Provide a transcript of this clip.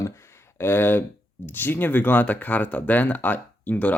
Dziwnie wygląda ta karta DNA.